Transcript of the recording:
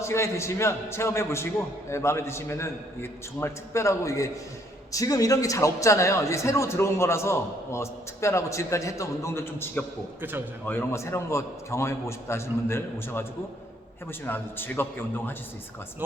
시간이 되시면 체험해 보시고 마음에 드시면은 이게 정말 특별하고 이게 지금 이런 게 잘 없잖아요. 이제 새로 들어온 거라서 특별하고 지금까지 했던 운동들 좀 지겹고 그렇죠, 그렇죠. 이런 거 새로운 거 경험해 보고 싶다 하시는 분들 오셔가지고 해보시면 아주 즐겁게 운동하실 수 있을 것 같습니다.